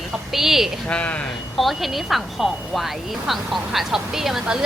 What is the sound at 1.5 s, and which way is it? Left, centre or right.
Speech, centre.